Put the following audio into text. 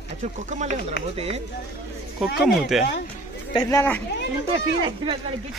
Actual కుక్క మళ్ళీ ఉందిరా మూతి. కుక్క మూతే. పెద్ద.